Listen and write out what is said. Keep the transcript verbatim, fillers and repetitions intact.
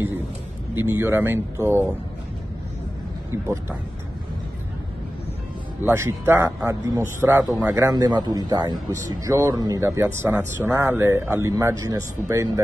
Di miglioramento importante. La città ha dimostrato una grande maturità in questi giorni, da Piazza Nazionale all'immagine stupenda.